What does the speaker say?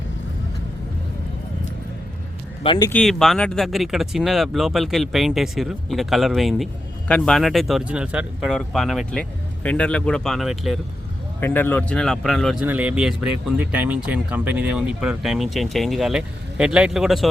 బండికి బానట్ దగ్గర ఇక్కడ చిన్నగా లోపలికి వెళ్ళి పెయింట్ వేసిర్రు, ఇక్కడ కలర్ పోయింది. కానీ బానట్ అయితే ఒరిజినల్ సార్, ఇప్పటివరకు పాన పెట్టలే. ఫెండర్లకు కూడా పాన పెట్టలేరు. ఫెండర్లు ఒరిజినల్, అప్రాన్లు original, ABS brake ఉంది, టైమింగ్ చైన్ కంపెనీదే ఉంది, ఇప్పటివరకు timing chain change కాలే. హెడ్ లైట్లు కూడా.